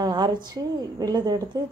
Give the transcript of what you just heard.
அரைச்சி விழுது எடுத்து.